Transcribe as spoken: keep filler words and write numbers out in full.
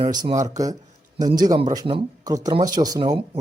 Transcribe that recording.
നഴ്സുമാർക്ക് നെഞ്ച് കംപ്രഷനും കൃത്രിമ ശ്വസനവും.